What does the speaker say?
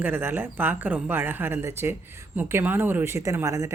பார்க்க ரொம்ப அழகாக இருந்துச்சு. முக்கியமான ஒரு விஷயத்தை நான் மறந்துட்டேன்.